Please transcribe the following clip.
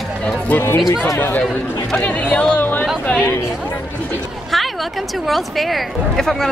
When we come up. Okay, the yellow one. Okay. Hi, welcome to World Fair. If I'm gonna